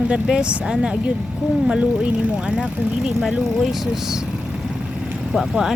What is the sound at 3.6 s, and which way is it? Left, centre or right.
Speech, centre.